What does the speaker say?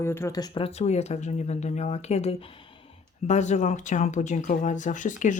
Jutro też pracuję, także nie będę miała kiedy. Bardzo Wam chciałam podziękować za wszystkie